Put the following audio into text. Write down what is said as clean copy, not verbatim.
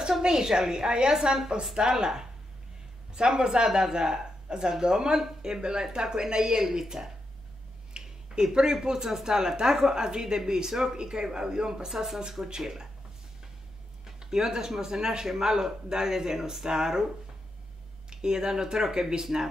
Su bežali, a ja sam ostala. Samo zada za domom je bila tako jedna jelvica. I prvi put sam stala tako, a zid je bio visok i kaj avion, pa sad sam skočila. I onda smo se našli malo dalje za jednu staru i jedan otrok je bi s nama.